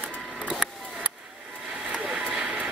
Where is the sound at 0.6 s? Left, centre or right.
Centre.